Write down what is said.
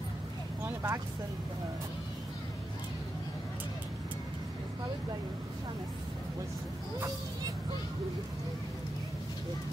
هون بعكس بس ما بتبين شمس وجهي.